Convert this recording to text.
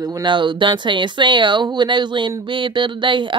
When I was Dante and Sam, when they was laying in the bed the other day,